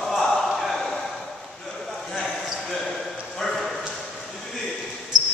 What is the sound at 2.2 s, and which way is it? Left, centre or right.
Basketball bounce, centre.